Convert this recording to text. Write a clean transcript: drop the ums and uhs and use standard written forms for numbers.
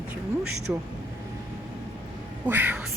Ну що? Ой,